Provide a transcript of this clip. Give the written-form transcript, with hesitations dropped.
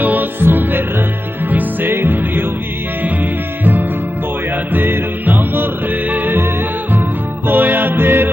Ouço um berrante que sempre ouvi. Boiadeiro não morreu, boiadeiro.